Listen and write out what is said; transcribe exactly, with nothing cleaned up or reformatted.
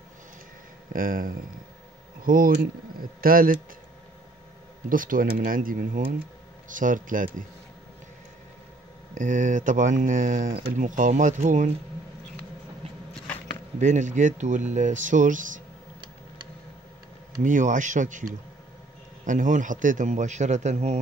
آه هون الثالث ضفته أنا من عندي من هون صار ثلاثة. آه طبعا آه المقاومات هون بين ال gate وال source مية وعشرة كيلو، أنا هون حطيتها مباشرة هون.